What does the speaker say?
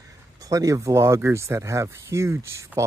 Plenty of vloggers that have huge followings.